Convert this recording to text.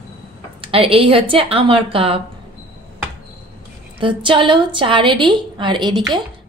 আর এই হচ্ছে আমার কাপ। তো চলো চা রেডি, আর এদিকে।